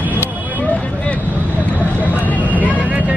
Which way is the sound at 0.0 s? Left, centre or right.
Right.